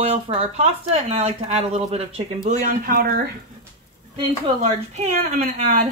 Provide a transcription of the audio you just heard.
Oil for our pasta, and I like to add a little bit of chicken bouillon powder. Into a large pan, I'm going to add